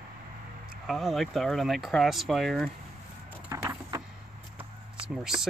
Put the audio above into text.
I like the art on that Crossfire. Some more.